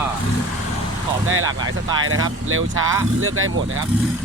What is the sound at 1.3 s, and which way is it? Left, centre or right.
Speech, right.